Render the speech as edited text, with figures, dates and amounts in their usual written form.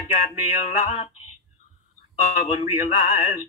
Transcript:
Got me a lot of unrealized.